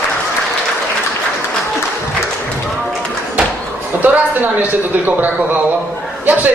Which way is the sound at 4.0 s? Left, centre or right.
Right.